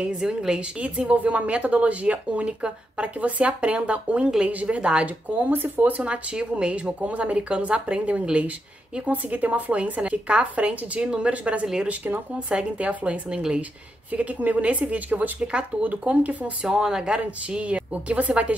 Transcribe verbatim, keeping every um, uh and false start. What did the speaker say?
E o inglês e desenvolver uma metodologia única para que você aprenda o inglês de verdade, como se fosse um nativo mesmo, como os americanos aprendem o inglês, e conseguir ter uma fluência, né? Ficar à frente de inúmeros brasileiros que não conseguem ter a fluência no inglês. Fica aqui comigo nesse vídeo que eu vou te explicar tudo, como que funciona, garantia, o que você vai ter.